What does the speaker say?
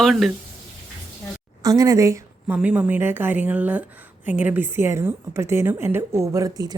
ഉണ്ട്. അങ്ങനെ ദേ മമ്മിയുടെ കാര്യങ്ങളിൽ ഭയങ്കര ബിസിയായിരുന്നു. അപ്പോഴത്തേനും എന്റെ ഊബർ എത്തിയിട്ടുണ്ട്.